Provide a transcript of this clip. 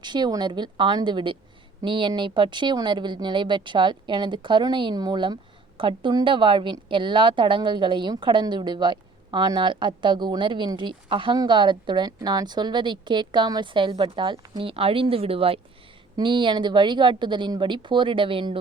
பற்றிய உணர்வில் ஆழ்ந்துவிடு. நீ என்னைப் பற்றிய உணர்வில் நிலைபெற்றால் எனது கருணையின் மூலம் கட்டுண்ட வாழ்வின் எல்லா தடங்கல்களையும் கடந்து விடுவாய். ஆனால் அத்தகு உணர்வின்றி அகங்காரத்துடன் நான் சொல்வதைக் கேட்காமல் செயல்பட்டால் நீ அழிந்து விடுவாய். நீ எனது வழிகாட்டுதலின்படி போரிட வேண்டும்.